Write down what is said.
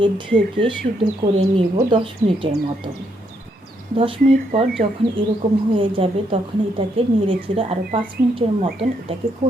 ঢেকে সিদ্ধ করে নিব 10 মিনিটের মতো। 10 মিনিট পর যখন এরকম হয়ে যাবে তখন এটাকে নেড়ে চেড়ে আরও 5 মিনিটের মতন এটাকে।